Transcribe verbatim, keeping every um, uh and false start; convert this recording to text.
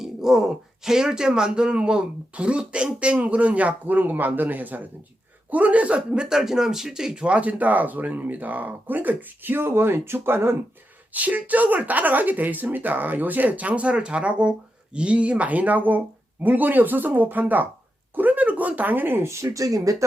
어, 해열제 만드는 뭐 부루 땡땡 그런 약 그런 거 만드는 회사라든지 그런 회사 몇 달 지나면 실적이 좋아진다 소리입니다. 그러니까 기업은 주가는 실적을 따라가게 돼 있습니다. 요새 장사를 잘하고 이익이 많이 나고 물건이 없어서 못 판다. 그러면 그건 당연히 실적이 몇 달.